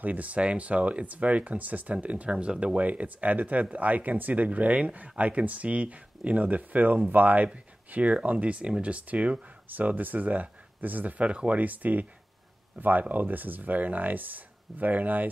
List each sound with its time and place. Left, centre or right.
0.0 s speech: right